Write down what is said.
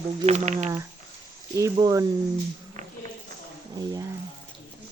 Yung mga ibon. Ayan.